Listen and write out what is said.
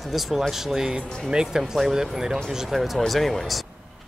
This will actually make them play with it when they don't usually play with toys anyways.